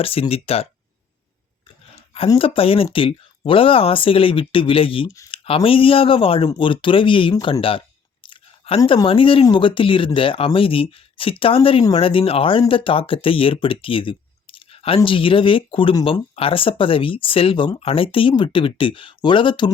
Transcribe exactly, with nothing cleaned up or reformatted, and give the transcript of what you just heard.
சிந்தித்தார். அந்த பயணத்தில் உலக ஆசைகளை விட்டு விலகி அமைதியாக வாழும் ஒரு துறவியையும் கண்டார். அந்த மனிதரின் முகத்தில் இருந்த அமைதி சித்தாந்தரின் மனதின் ஆழ்ந்த தாக்கத்தை ஏற்படுத்தியது. அன்று இரவே குடும்பம், அரச பதவி, செல்வம் அனைத்தையும் விட்டுவிட்டு உலக.